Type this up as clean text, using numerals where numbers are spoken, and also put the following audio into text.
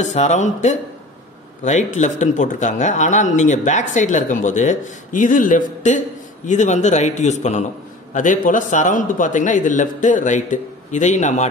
Surround right லெஃப்ட்னு போட்டிருக்காங்க. ஆனால் நீங்கள் பேக் சைடில் இருக்கும்போது இது லெஃப்ட்டு, இது வந்து ரைட் யூஸ் பண்ணணும். அதே போல் சரவுண்டு பார்த்தீங்கன்னா இது லெஃப்ட்டு ரைட்டு, இதையும் நான்.